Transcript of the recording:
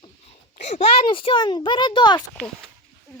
Ладно, все, бери доску.